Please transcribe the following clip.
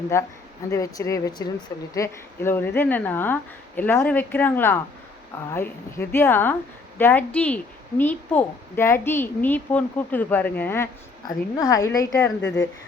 இருந்தா வந்து வச்சிரு வச்சிருன்னு சொல்லிட்டு. இதில் ஒரு இது என்னென்னா, எல்லோரும் வைக்கிறாங்களாம். ஹிருத்யா டேடி நீ போ, டேடி நீ போன்னு கூப்பிட்டுது பாருங்கள். அது இன்னும் ஹைலைட்டாக இருந்தது.